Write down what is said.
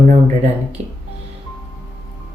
ఉండడానికి.